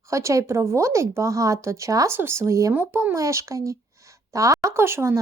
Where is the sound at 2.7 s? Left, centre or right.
Right.